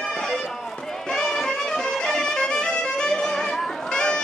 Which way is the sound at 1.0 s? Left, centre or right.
Centre.